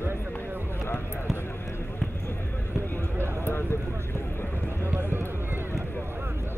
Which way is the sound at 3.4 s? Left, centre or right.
Left.